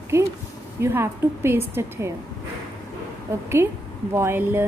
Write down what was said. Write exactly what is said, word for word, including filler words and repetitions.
Okay, you have to paste it here. Okay, violin.